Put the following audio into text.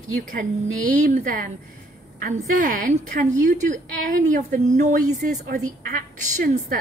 You can name them. And then, can you do any of the noises or the actions that